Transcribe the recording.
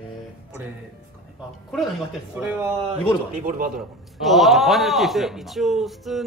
これですかね。あ、これは何が入ってるんですか？それはリボルバー。リボルバードラゴンです。あ、バニラケースで一応普通。